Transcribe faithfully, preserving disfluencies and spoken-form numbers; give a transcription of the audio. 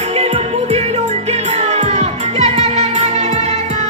Que no pudieron quemar. Ya, ya, ya, ya, ya, ya, ya.